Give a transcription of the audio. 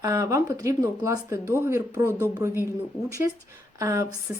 Вам потрібно укласти договір про добровільну участь в